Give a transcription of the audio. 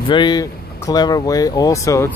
Very clever way also.